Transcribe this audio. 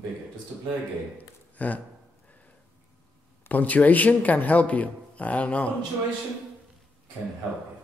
Bigger, just to play a game. Yeah. Punctuation can help you. I don't know. Punctuation can help you.